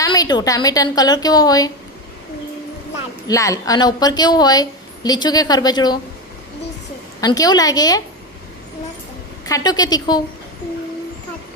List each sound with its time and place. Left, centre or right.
0.0 s a woman's voice: centre
3.2 s a woman's voice: centre
7.2 s a woman's voice: centre
9.5 s a woman's voice: centre